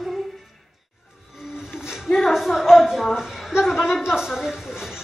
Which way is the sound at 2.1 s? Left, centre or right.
Centre.